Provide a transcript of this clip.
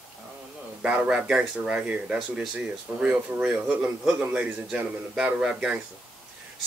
I don't know. Battle rap gangster right here. That's who this is. For real, for real. Hoodlum, hoodlum, ladies and gentlemen, the battle rap gangster.